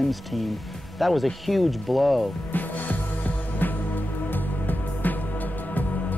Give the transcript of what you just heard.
Team. That was a huge blow.